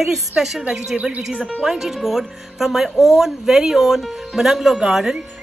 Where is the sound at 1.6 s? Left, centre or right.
Centre.